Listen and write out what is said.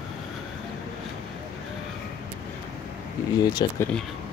ये चेक करें।